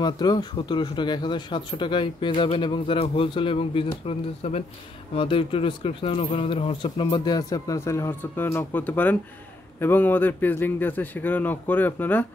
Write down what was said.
মাত্র 1700 টাকা, 1700 টাকায় পেয়ে যাবেন। এবং যারা হোলসেল এবং বিজনেস নিতে চাবেন, আমাদের একটু ডিসক্রিপশন, ওখানে আমাদের হোয়াটসঅ্যাপ নাম্বার দেওয়া আছে, আপনারা চাইলে হোয়াটসঅ্যাপ নাম্বার নক করতে পারেন এবং আমাদের পেজ লিঙ্ক দেওয়া আছে, সেখানে নক করে আপনারা।